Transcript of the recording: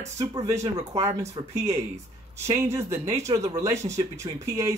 Supervision requirements for PAs changes the nature of the relationship between PAs.